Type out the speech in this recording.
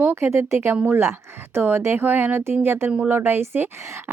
ক্ষেতের থেকে মূলা। তো দেখো এখানে তিন জাতের মূলা উঠাইছি।